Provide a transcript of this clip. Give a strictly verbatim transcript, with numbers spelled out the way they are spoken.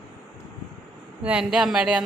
ഇത് എന്റെ അമ്മയുടെ.